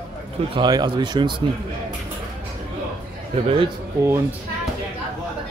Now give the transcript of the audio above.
Türkei, also die schönsten der Welt. Und